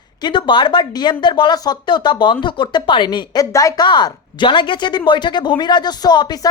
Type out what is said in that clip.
কিন্তু বারবার ডিএমদের বলা সত্ত্বেও তা বন্ধ করতে পারেনি। এর দায় কার? জানা গেছে, এদিন বৈঠকে ভূমি রাজস্ব অফিসার।